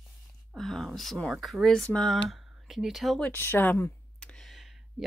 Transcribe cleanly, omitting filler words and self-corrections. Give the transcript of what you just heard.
Some more Charisma. Can you tell which